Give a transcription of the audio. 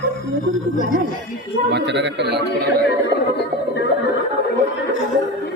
বাচ্চাটাকে একটা লাচ করাবে।